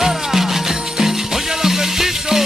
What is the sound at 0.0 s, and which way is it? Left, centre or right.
Music, centre.